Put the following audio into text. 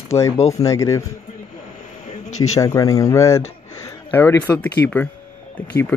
Play both negative. G-Shock running in red. I already flipped the keeper. The keeper.